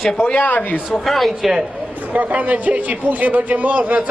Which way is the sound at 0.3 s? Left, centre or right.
Left.